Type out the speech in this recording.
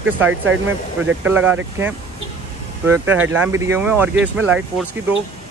के side side में projector लगा रखे हैं, प्रोजेक्टर हेडलैम्प भी दिए हुए हैं। और ये इसमें लाइट फोर्स की दो